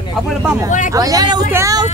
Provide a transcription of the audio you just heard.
Ah, pues vamos. Por aquí. Ustedes.